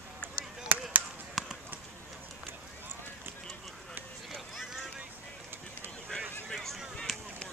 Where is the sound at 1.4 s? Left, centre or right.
Centre.